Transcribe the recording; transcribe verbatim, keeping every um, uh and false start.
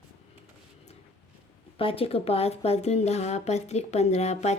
पाच एक पाच, पाच दोन दहा, पाच त्रिक पंधरा, पाच.